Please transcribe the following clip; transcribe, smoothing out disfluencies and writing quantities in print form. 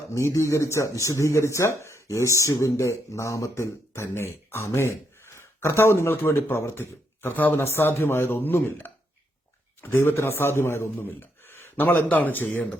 നീതീകരിച്ച, വിശുദ്ധീകരിച്ച യേശുവിന്റെ നാമത്തിൽ തന്നെ. ആമേൻ. കർത്താവ് നിങ്ങൾക്ക് വേണ്ടി പ്രവർത്തിക്കും. കർത്താവിന് അസാധ്യമായതൊന്നുമില്ല. ദൈവത്തിന് അസാധ്യമായതൊന്നുമില്ല. നമ്മൾ എന്താണ് ചെയ്യേണ്ടത്?